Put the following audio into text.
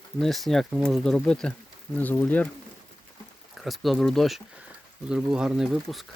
Низ ніяк не можу доробити. Низ вольєр. Якраз подобрав дощ, зробив гарний випуск.